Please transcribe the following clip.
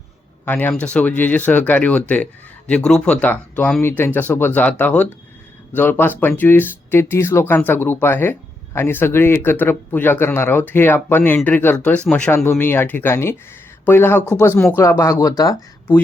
आणि आमच्यासोबत जे जे सहकारी होते, जे ग्रुप होता, तो आम्ही त्यांच्यासोबत जात आहोत. जवळपास 25 ते 30 लोकांचा ग्रुप आहे आणि सगळे एकत्र पूजा करणार आहोत. हे आपण एंट्री करतोय स्मशानभूमी या ठिकाणी. पहिला हा खूपच मोकळा भाग होता. पूजा.